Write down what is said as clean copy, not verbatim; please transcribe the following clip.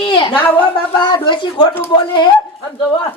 ના હો બાપા, ડોશી ખોટું બોલે હે. આમ જોવો.